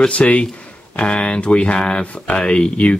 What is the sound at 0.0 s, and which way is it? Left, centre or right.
Speech, left.